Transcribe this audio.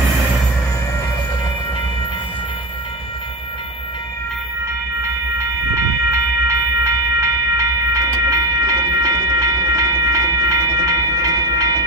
(no speech)